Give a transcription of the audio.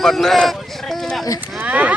பண்ணு.